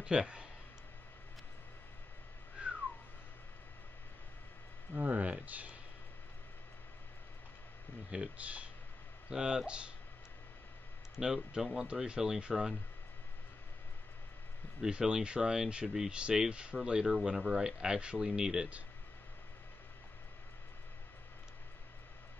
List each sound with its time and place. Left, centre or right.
0.0 s speech: centre
2.6 s whistling: right
4.9 s speech: right
8.1 s speech: right
9.3 s speech: centre
11.1 s speech: centre
14.8 s speech: centre